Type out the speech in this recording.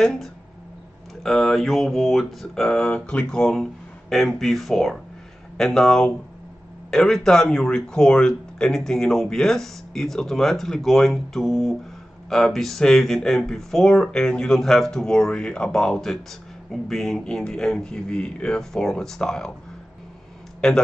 And you would click on MP4. And now every time you record anything in OBS, it's automatically going to be saved in MP4, and you don't have to worry about it being in the MKV format style. And